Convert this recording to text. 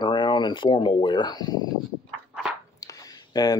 Around in formal wear. And